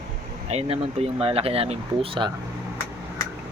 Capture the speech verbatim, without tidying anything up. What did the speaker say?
Ayun naman po yung malalaki naming pusa.